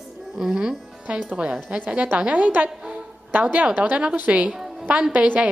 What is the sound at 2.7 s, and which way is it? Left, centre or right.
Music, centre.